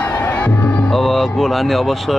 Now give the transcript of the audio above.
अब गोल हान्ने अवसर।